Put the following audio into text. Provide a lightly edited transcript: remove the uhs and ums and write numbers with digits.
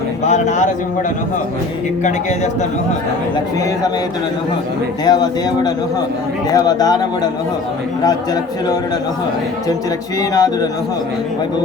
బాలనారసింహుడను, ఇక్కడికే తెస్తాను, లక్ష్మీ సమేతుడను, దేవదేవుడను, దేవదానవుడను, రాజ్యలక్ష్మిలోనుడను, చెంచు లక్ష్మీనాథుడను. వైభవ.